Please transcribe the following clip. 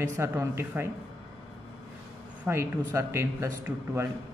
Five are 25, 5 2 are 10 plus 2 12.